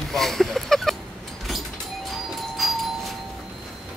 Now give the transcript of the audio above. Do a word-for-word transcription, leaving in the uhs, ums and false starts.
Ебал, блядь.